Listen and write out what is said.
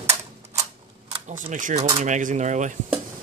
Also make sure you're holding your magazine the right way.